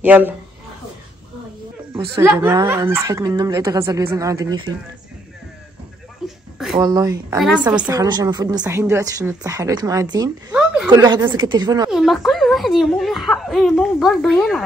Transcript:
يلا بصوا يا جماعة، أنا صحيت من النوم لقيت غزل ويزن قاعدين لي فين. والله أنا لسه ما صحناش، المفروض نصحين دلوقتي عشان نتسحر. لقيتهم قاعدين كل واحد ماسك التليفون. ما كل واحد يا مامي حقه يا مامي برضه يلعب.